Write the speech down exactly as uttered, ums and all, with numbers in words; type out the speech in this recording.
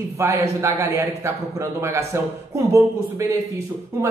Vai ajudar a galera que está procurando uma ração com bom custo-benefício, uma